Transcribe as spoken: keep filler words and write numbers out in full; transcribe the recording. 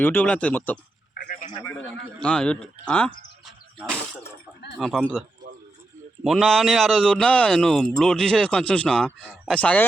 యూట్యూబ్లో వస్తుంది మొత్తం. ఆ, యూట్యూబ్ ఆ? ఆ, పంపుతా. మొన్న నేను ఆ రోజు ఉన్నా, నువ్వు blue T shirt వేసుకొని చూసినా, అది సగం.